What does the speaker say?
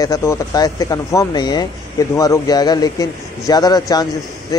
ऐसा तो हो सकता है, इससे कंफर्म नहीं है कि धुआं रुक जाएगा, लेकिन ज़्यादातर चांसेस।